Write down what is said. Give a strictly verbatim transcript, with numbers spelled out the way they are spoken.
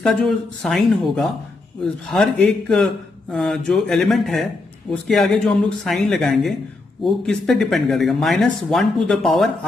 इसका जो साइन होगा, हर एक जो एलिमेंट है उसके आगे जो हम लोग साइन लगाएंगे वो किस पे डिपेंड करेगा, minus one to the power.